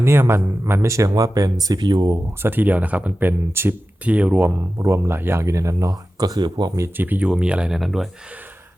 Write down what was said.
เนี่ยมันไม่เชิงว่าเป็น CPU ซะทีเดียวนะครับ มันเป็นชิปที่รวมหลายอย่างอยู่ในนั้นเนาะก็คือพวกมี GPU มีอะไรในนั้นด้วย